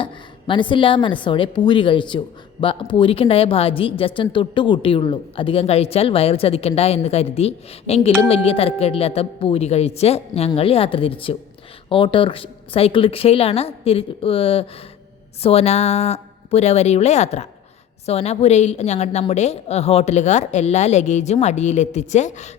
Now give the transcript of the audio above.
മനസ്സില്ലാ മനസ്സോടെ പൂരി കഴിച്ചു. പൂരിക്കുണ്ടായ ബാജി ജസ്റ്റ് ഒന്ന് തൊട്ടുകൂട്ടിയുള്ളൂ. അധികം കഴിച്ചാൽ വയറ് ചതിക്കണ്ട എന്ന് കരുതി. എങ്കിലും വലിയ തരക്കേടില്ലാത്ത പൂരി കഴിച്ച് ഞങ്ങൾ യാത്ര തിരിച്ചു. സൈക്കിൾ റിക്ഷയിലാണ് സോനാപുര വരെയുള്ള യാത്ര. സോനാപുരയിൽ നമ്മുടെ ഹോട്ടലുകാർ എല്ലാ ലഗേജും അടിയിലെത്തിച്ച്.